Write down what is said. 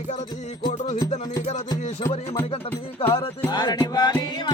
గరతి quarter సిద్ధన నీ గరతి శబరి మణికంఠ నీ కారతి.